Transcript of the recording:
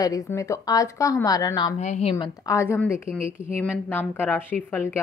Diaries में। तो आज का हमारा नाम है हेमंत। आज हम देखेंगे कि हेमंत नाम का राशिफल क्या।